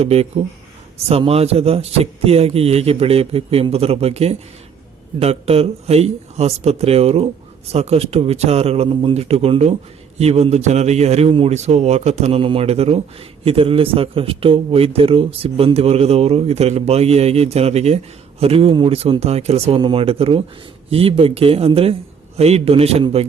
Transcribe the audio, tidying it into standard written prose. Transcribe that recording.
ಬೇಕು, ಸಮಾಜದ ಶಕ್ತಿಯಾಗಿ ಹೇಗೆ ಬೆಳೆಯಬೇಕು ಎಂಬುದರ ಬಗ್ಗೆ ಡಾಕ್ಟರ್ I ಆಸ್ಪತ್ರೆಯವರು ಸಾಕಷ್ಟು ವಿಚಾರಗಳನ್ನು ಮುಂದಿಟ್ಟುಕೊಂಡು ಈ ಒಂದು ಜನರಿಗೆ ಅರಿವು ಮೂಡಿಸುವ ವಾಕಥಾನನ್ನು ಮಾಡಿದರು. ಇದರಲ್ಲಿ ಸಾಕಷ್ಟು ವೈದ್ಯರು, ಸಿಬ್ಬಂದಿ ವರ್ಗದವರು ಇದರಲ್ಲಿ ಭಾಗಿಯಾಗಿ ಜನರಿಗೆ ಅರಿವು ಮೂಡಿಸುವಂತಹ ಕೆಲಸವನ್ನು ಮಾಡಿದರು. ಈ ಬಗ್ಗೆ, ಅಂದರೆ ಐ ಡೊನೇಷನ್ ಬಗ್ಗೆ.